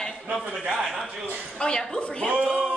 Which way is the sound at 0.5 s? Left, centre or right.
Right.